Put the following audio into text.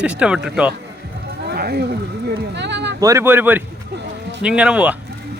ഇഷ്ടപ്പെട്ടിട്ടോ? പോരി പോരി പോരി, ഇങ്ങനെ പോവാ.